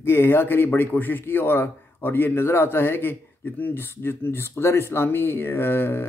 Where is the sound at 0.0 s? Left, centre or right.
Left.